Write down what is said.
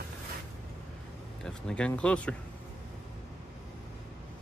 Definitely getting closer.